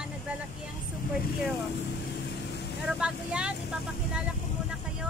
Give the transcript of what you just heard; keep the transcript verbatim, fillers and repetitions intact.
Naglalaki ang superhero. Pero bago yan, ipapakilala ko muna kayo.